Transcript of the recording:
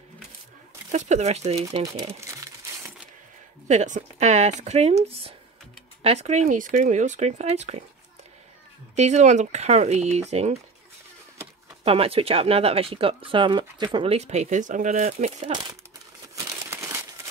Let's put the rest of these in here. So I got some ice creams. Ice cream, you scream, we all scream for ice cream. These are the ones I'm currently using. But I might switch it up now that I've actually got some different release papers. I'm going to mix it up.